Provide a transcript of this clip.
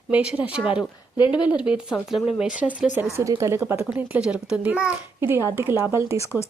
మేషరాశి వారు 2025 సంవత్సరంలో మేషరాశిలో శని సూర్య కలయిక 11 ఇంట్లో జరుగుతుంది. ఇది ఆర్థిక లాభాలు తీసుకొస్తుంది.